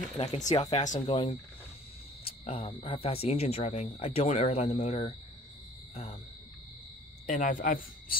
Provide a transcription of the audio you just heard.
And I can see how fast I'm going, how fast the engine's revving. I don't want to redline the motor. And I've